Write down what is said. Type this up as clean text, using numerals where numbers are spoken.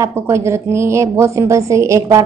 आपको कोई ज़रूरत नहीं है, बहुत सिंपल से एक बार।